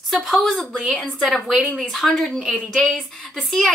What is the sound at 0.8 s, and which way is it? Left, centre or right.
A woman's voice, centre.